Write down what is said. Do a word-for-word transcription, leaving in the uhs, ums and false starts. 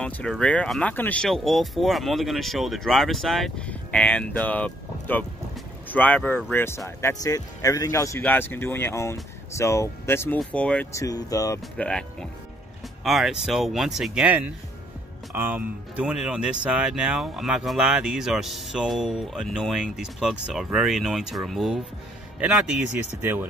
Onto the rear. I'm not gonna show all four. I'm only gonna show the driver's side and the, the driver rear side. That's it. Everything else you guys can do on your own. So let's move forward to the back one. All right, so once again, um, doing it on this side now. I'm not gonna lie, these are so annoying. These plugs are very annoying to remove. They're not the easiest to deal with.